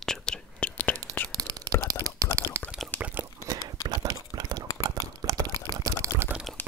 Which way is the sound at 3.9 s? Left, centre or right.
Right.